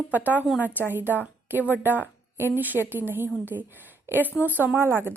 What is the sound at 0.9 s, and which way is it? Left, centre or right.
A woman's voice, right.